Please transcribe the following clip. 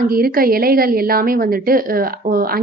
அங்க இருக்க இலைகள் எல்லாமே வந்துட்டு.